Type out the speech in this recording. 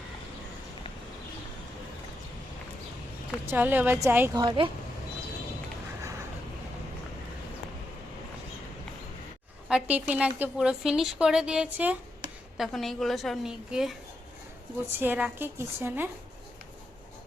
তো চলো এবার যাই ঘরে। আর টিফিন আজকে পুরো ফিনিশ করে দিয়েছে, তখন এইগুলো সব নিয়ে গিয়ে গুছিয়ে রাখি কিচেনে।